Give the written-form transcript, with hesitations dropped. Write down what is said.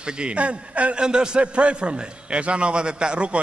Kiinni. And they'll say, "Pray for me." Ja sanovat, että rukoile.